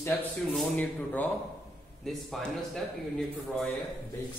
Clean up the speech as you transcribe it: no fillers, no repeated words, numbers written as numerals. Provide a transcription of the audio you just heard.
Steps you no need to draw. This final step you need to draw a big.